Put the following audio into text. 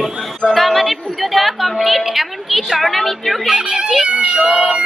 তো আমাদের পুজো দেওয়া কমপ্লিট, এমনকি চরণামৃত খেয়ে নিয়েছি। তো।